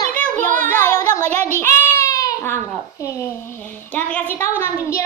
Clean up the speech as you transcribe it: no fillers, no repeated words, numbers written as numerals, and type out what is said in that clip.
Ya udah nggak jadi. Ah, enggak. Jangan kasih tahu nanti dia.